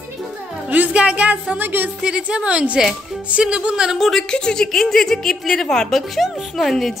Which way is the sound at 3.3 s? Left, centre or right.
Centre.